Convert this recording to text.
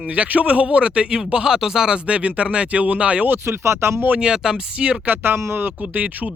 Якщо ви говорите, і багато зараз де в інтернеті лунає, от сульфат амонія, там сірка, там куди чудо.